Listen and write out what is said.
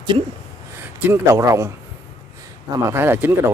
Chín cái đầu rồng. Đó, bạn thấy là chín cái đầu.